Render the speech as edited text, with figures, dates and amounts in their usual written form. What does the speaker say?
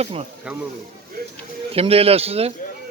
Mı? Tamam. Kim değiller size?